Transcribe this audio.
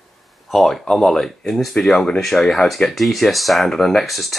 Hi, I'm Ollie. In this video I'm going to show you how to get DTS sound on a Nexus